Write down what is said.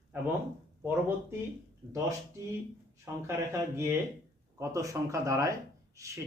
এবং পরবর্তী 10টি সংখ্যা রেখা গিয়ে কত সংখ্যা দাঁড়ায়।